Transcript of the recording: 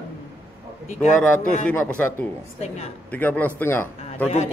251. Setengah. 3 bulan setengah. Terkumpul.